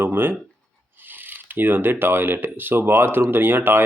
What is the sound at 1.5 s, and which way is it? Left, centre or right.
Speech, right.